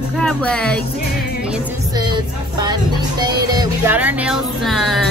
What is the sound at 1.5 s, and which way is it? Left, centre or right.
Speech, centre.